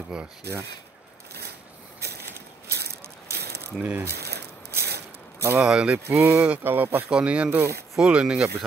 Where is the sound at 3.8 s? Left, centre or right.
Right.